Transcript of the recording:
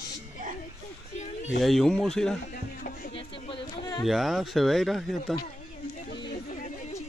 Y hay humos, mira. Ya se ve, mira, ya están.